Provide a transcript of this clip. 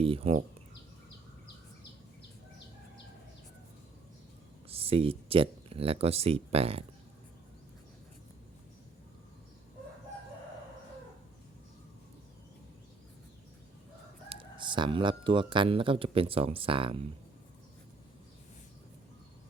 46 47 และก็ 48 สำหรับตัวกันนะครับจะเป็น 23